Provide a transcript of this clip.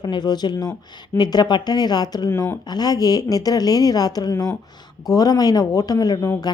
రోజులను, నిద్ర పట్టని రాత్రులను, అలాగే నిద్ర లేని రాత్రులను, ఘోరమైన ఓటములను.